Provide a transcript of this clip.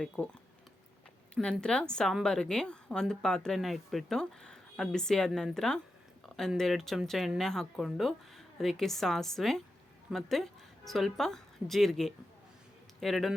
ನಂತರ ಸಾಂಬಾರಿಗೆ ಒಂದು ಪಾತ್ರೆನ ಇಟ್ಬಿಟ್ಟು ಅದು ಬಿಸಿಯಾದ ನಂತರ ಒಂದೆರಡು ಚಮಚ ಎಣ್ಣೆ ಹಾಕ್ಕೊಂಡು ಅದಕ್ಕೆ ಸಾಸಿವೆ ಮತ್ತು ಸ್ವಲ್ಪ ಜೀರಿಗೆ ಎರಡನ್ನೂ.